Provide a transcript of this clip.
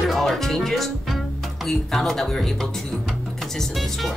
All our changes, we found out that we were able to consistently score.